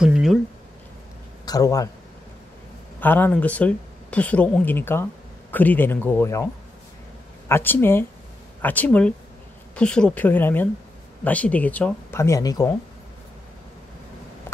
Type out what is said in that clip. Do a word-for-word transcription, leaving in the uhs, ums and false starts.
분율, 가로알. 말하는 것을 붓으로 옮기니까 글이 되는 거고요. 아침에, 아침을 붓으로 표현하면 낮이 되겠죠. 밤이 아니고.